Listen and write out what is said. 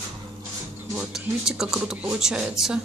Вот, видите, как круто получается.